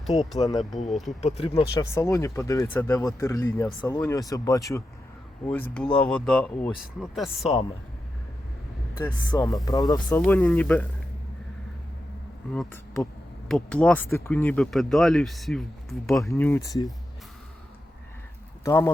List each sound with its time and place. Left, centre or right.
0.0 s speech: centre
1.2 s speech: left
1.8 s speech: centre
9.0 s speech: centre
12.5 s speech: centre
18.6 s speech: centre